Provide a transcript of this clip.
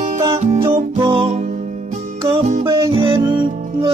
Tak coba kepengin.